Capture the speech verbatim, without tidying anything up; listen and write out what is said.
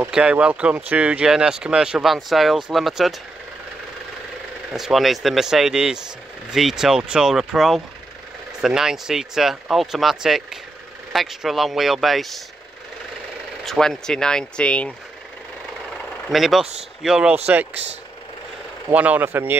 Okay, welcome to J N S Commercial Van Sales Limited. This one is the Mercedes Vito Tourer Pro. It's the nine-seater automatic, extra long wheelbase, twenty nineteen minibus, Euro six, one owner from new.